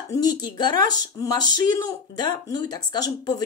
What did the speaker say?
Некий гараж, машину, да, ну и, так скажем, повредил.